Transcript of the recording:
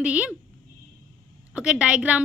Okay, diagram.